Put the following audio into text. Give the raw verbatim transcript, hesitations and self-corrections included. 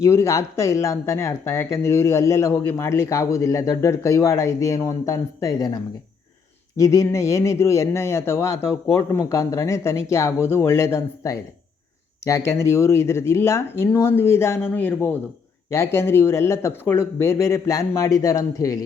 ಇವ್ರಿಗೆ ಆಗ್ತಾ ಇಲ್ಲ ಅಂತಲೇ ಅರ್ಥ. ಯಾಕೆಂದರೆ ಇವ್ರಿಗೆ ಅಲ್ಲೆಲ್ಲ ಹೋಗಿ ಮಾಡ್ಲಿಕ್ಕೆ ಆಗೋದಿಲ್ಲ, ದೊಡ್ಡ ದೊಡ್ಡ ಕೈವಾಡ ಇದೇನು ಅಂತ ಅನಿಸ್ತಾ ಇದೆ ನಮಗೆ. ಇದನ್ನು ಏನಿದ್ರು ಎನ್ I ಅಥವಾ ಅಥವಾ ಕೋರ್ಟ್ ಮುಖಾಂತರನೇ ತನಿಖೆ ಆಗೋದು ಒಳ್ಳೇದು ಅನಿಸ್ತಾ ಇದೆ. ಯಾಕೆಂದರೆ ಇವರು ಇದ್ರದ್ದು ಇಲ್ಲ, ಇನ್ನೂ ಒಂದು ವಿಧಾನವೂ ಇರ್ಬೋದು. ಯಾಕೆಂದರೆ ಇವರೆಲ್ಲ ತಪ್ಸ್ಕೊಳ್ಳೋಕೆ ಬೇರೆ ಬೇರೆ ಪ್ಲ್ಯಾನ್ ಮಾಡಿದ್ದಾರೆ ಅಂತ ಹೇಳಿ.